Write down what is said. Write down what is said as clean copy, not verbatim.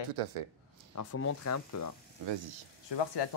Tout à fait. Alors, faut montrer un peu, hein. Vas-y. Je vais voir si la